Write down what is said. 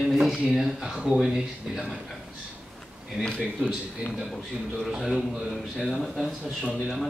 Medicina a jóvenes de La Matanza. En efecto, el 70% de los alumnos de la Universidad de La Matanza son de La Matanza.